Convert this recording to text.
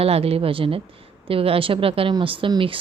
लागले पाहिजे नाहीत. ते बघा, अशा प्रकारे मस्त मिक्स.